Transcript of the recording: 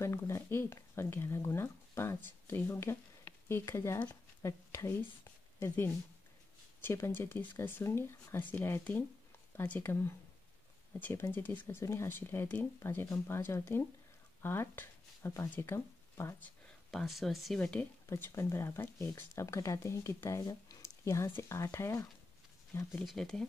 55 गुना 1 और 11 गुना 5, तो ये हो गया 1028 ऋण 6 पंचे 30 का 0 हासिल आया 3, 5 एकम 6 पंचे 30 का 0 हासिल आया 3, 5 एकम 5 और 3 8 और 5 एकम 5, 580 बटे 55 बराबर x। अब घटाते हैं कितना आएगा, यहाँ से 8 आया, यहाँ पे लिख लेते हैं।